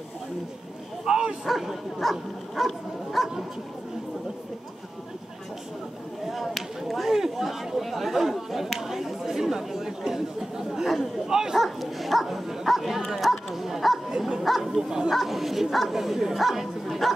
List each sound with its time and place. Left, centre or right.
1.0 s dog: right
1.4 s dog: centre
6.3 s a sound: centre
7.1 s chatter: centre
11.5 s bow-wow: centre
13.3 s dog: centre
13.7 s bow-wow: centre
14.8 s bow-wow: centre
15.0 s bow-wow: centre